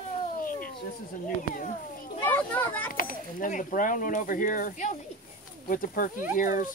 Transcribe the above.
This is a Nubian. And then the brown one over here with the perky ears.